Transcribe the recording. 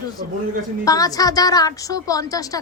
বোনের কাছে নিয়ে। 5850 টাকা।